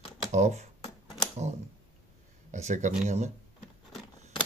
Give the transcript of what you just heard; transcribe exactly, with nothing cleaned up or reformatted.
Of on ऐसे करनी है हमें।